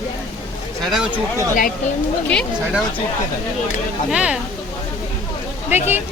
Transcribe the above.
কি? হ্যাঁ, দেখি।